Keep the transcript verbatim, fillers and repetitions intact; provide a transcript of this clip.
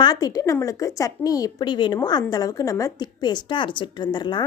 மாற்றிட்டு நம்மளுக்கு சட்னி எப்படி வேணுமோ அந்த அளவுக்கு நம்ம திக் பேஸ்ட்டாக அரைச்சிட்டு வந்துடலாம்.